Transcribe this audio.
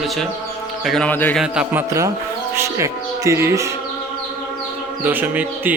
এখন আমাদের এখানে তাপমাত্রা 31.3।